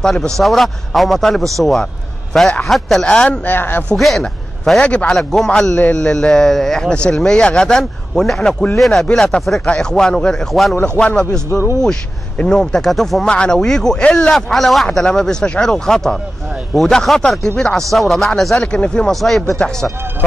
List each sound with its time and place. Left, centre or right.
0.0 s a man's voice: centre
3.4 s speech: left
3.9 s a man's voice: centre
4.8 s speech: centre
5.1 s a man's voice: centre
13.3 s a man's voice: centre
14.5 s a man's voice: centre
19.1 s a man's voice: centre